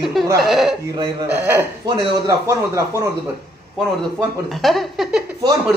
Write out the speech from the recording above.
இரா இரா இரா. Phone ஏதோ வருதுடா, phone வருதுடா, ஃபோன் வருது பாரு, ஃபோன் வருது, ஃபோன் வருது, ஃபோன் வருது.